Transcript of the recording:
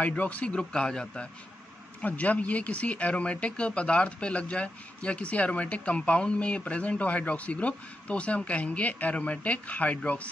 Hydroxy group कहा जाता है। और जब ये किसी एरोमेटिक पदार्थ पे लग जाए या किसी एरोमेटिक कंपाउंड में ये प्रेजेंट हो हाइड्रोक्सी ग्रुप, तो उसे हम कहेंगे एरोमेटिक हाइड्रोक्सी।